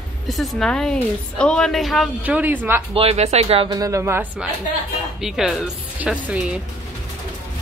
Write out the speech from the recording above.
This is nice. Oh, and they have Jody's mask. Boy, best I grab another mask, man. Because, trust me.